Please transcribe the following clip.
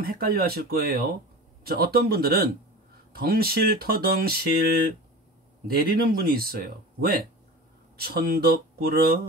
헷갈려 하실 거예요. 자, 어떤 분들은 덩실 터덩실 내리는 분이 있어요. 왜? 천덕꾸러기.